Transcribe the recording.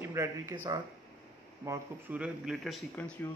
Embroidery के साथ बहुत खूबसूरत glitter sequence use.